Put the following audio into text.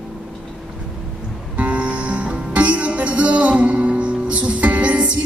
Pido perdón por sufrir en silencio.